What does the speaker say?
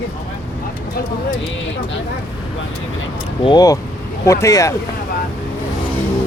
โอ้โคตรเท่อะ